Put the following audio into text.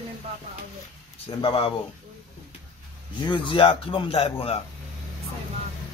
Menm papa avè w. Se menm papa avè w. Jounen jodi a, ki bò m ta pran la? Senmak.